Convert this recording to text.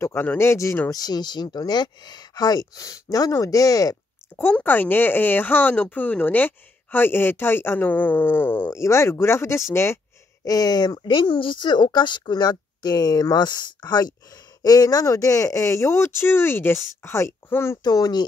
とかのね、字の心身とね。はい。なので、今回ね、ハーのプーのね、はい、いわゆるグラフですね。連日おかしくなってます。はい。なので、要注意です。はい。本当に。